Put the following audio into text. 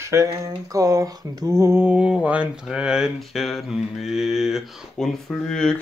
Schenk auch du ein Tränchen mir und pflüg.